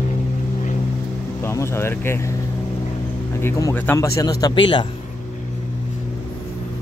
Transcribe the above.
Vamos a ver qué. Aquí como que están vaciando esta pila.